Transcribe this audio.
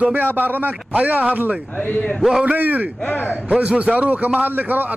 Gudoomiyaha baarlamaanka ayaa hadlay, wuxuuna yidhi ra'iisul wasaaruhu kama hadli karo.